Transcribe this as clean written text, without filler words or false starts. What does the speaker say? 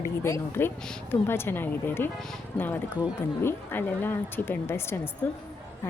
ಇದೆ ನೋಡಿರಿ, ತುಂಬ ಚೆನ್ನಾಗಿದೆ ರೀ. ನಾವು ಅದಕ್ಕೆ ಹೋಗಿ ಬಂದ್ವಿ. ಅಲ್ಲೆಲ್ಲ cheap and best ಅನ್ನಿಸ್ತು.